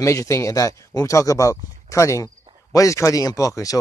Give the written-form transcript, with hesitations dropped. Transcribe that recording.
Major thing in that when we talk about cutting, what is cutting and bulking? So.